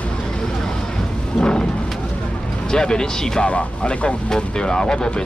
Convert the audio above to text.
这也卖恁400吧，按呢讲无毋对啦，我无卖。